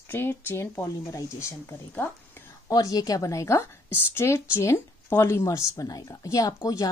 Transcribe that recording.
Straight chain polymerisation करेगा और ये क्या बनाएगा, straight chain polymers बनाएगा। ये आपको याद।